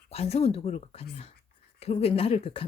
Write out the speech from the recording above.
관성은 누구를 극하냐? 결국엔 나를 극합니다.